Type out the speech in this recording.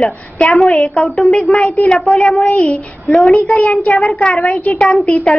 त्यामुळे कौटुंबिक माहिती लपवल्यामुळेही लोणीकर यांच्यावर कारवाईची टांगती.